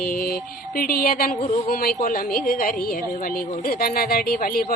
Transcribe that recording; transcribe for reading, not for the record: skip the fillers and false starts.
பிடியதன் குருவுமை கொலமிகு கரியது வழிகொடு தனதடி வழிப.